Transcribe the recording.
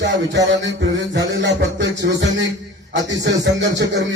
विचाराने प्रेरित झालेला प्रत्येक शिवसैनिक अतिशय संघर्ष करून.